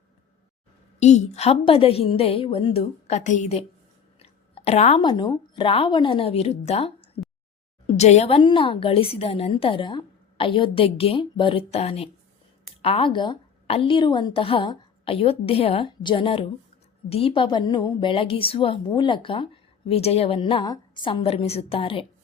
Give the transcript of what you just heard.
ಈ ಹಬ್ಬದ ಹಿಂದೆ ಒಂದು ಕಥೆಯಿದೆ. ರಾಮನು ರಾವಣನ ವಿರುದ್ಧ ಜಯವನ್ನ ಗಳಿಸಿದ ನಂತರ ಅಯೋಧ್ಯೆಗೆ ಬರುತ್ತಾನೆ. ಆಗ ಅಲ್ಲಿರುವಂತಹ ಅಯೋಧ್ಯೆಯ ಜನರು ದೀಪವನ್ನು ಬೆಳಗಿಸುವ ಮೂಲಕ ವಿಜಯವನ್ನು ಸಂಭ್ರಮಿಸುತ್ತಾರೆ.